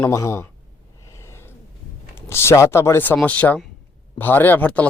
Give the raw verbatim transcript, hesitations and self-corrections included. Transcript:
నమః. శాతబడి సమస్య, భార్యాభర్తల.